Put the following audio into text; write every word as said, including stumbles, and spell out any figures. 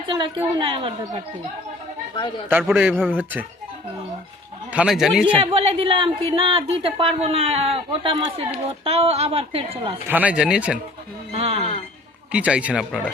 চলে কেউ নাই আমাদের বাড়িতে। তারপরে এভাবে হচ্ছে। থানায় জানিয়েছেন? বুঝিয়ে বলে দিলাম কি না দিতে পারবো না, ওটা মাসে দিব, তাও আবার ফের চলে আসে। থানায় জানিয়েছেন? হ্যাঁ। কি চাইছেন আপনারা?